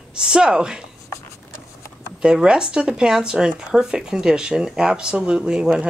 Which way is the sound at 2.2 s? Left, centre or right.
Centre.